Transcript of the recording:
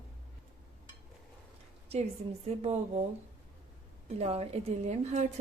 Cevizimizi bol bol ilave edelim. Her